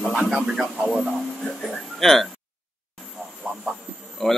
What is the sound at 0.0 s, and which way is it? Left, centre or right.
Speech, centre.